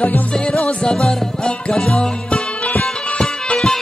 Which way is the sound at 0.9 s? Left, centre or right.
Centre.